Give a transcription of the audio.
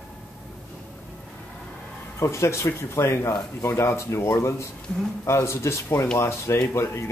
Coach, next week you're playing, you're going down to New Orleans. It's a disappointing loss today, but are you